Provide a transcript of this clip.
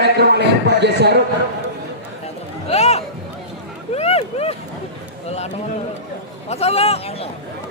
కార్యక్రమాన్ని ఏర్పాటు చేశారు.